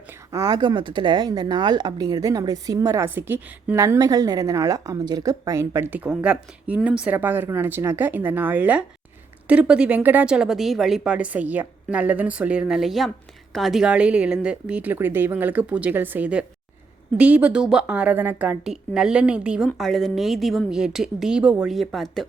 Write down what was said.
ஆக மொத்தத்தில் இந்த நாள் அப்படிங்கிறது நம்முடைய சிம்ம ராசிக்கு நன்மைகள் நிறைந்த நாளாக அமைஞ்சிருக்கு. பயன்படுத்திக்கோங்க. இன்னும் சிறப்பாக இருக்கணும்னு நினச்சினாக்க இந்த நாளில் திருப்பதி வெங்கடாச்சலபதியை வழிபாடு செய்ய நல்லதுன்னு சொல்லியிருந்தேன் இல்லையா? அதிகாலையில் எழுந்து வீட்டில் கூடிய தெய்வங்களுக்கு பூஜைகள் செய்து தீப தூப ஆராதனை காட்டி நல்லெண்ணெய் தீபம் அல்லது நெய் தீபம் ஏற்றி தீப ஒளியை பார்த்து.